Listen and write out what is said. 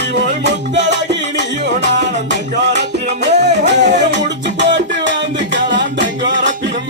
முத்தழகி நீயும் நானும் தங்கோரத்தினம் முடிச்சு போட்டு வந்துக்கலாம் தங்கோரத்தினம்.